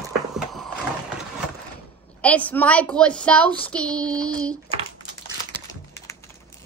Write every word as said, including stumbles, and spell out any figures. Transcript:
It's Mike Wazowski.